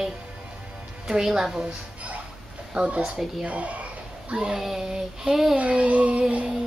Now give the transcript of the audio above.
3 levels of this video. Yay! Hey!